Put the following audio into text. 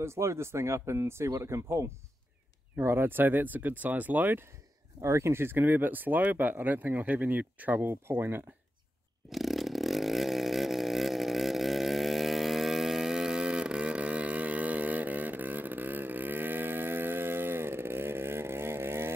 Let's load this thing up and see what it can pull. Alright, I'd say that's a good size load. I reckon she's going to be a bit slow, but I don't think I'll have any trouble pulling it.